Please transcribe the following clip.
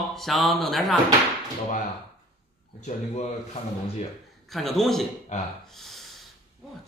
想弄点啥？老板呀，我叫你给我看个东西。看个东西。哎。我。